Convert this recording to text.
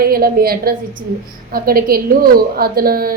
ఇలా మీ అడ్రస్ ఇచ్చింది, అక్కడికి వెళ్ళు, అతను.